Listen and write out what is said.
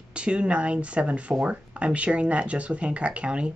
2974. I'm sharing that just with Hancock County.